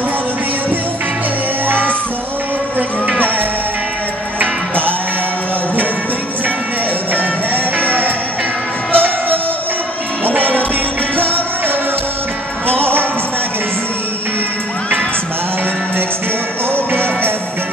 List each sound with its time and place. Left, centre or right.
4.4 s music: right
7.2 s music: right
12.6 s music: right
16.7 s music: right